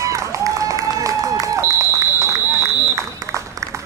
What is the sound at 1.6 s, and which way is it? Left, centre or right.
Run, right.